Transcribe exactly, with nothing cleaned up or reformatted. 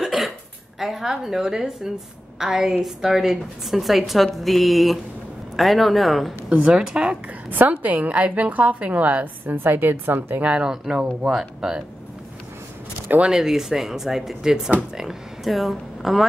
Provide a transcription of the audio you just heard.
I have noticed since I started, since I took the, I don't know, Zyrtec? Something. I've been coughing less since I did something. I don't know what, but one of these things, I did something. So I'm